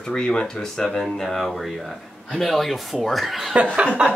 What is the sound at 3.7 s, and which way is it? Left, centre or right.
Chuckle, right.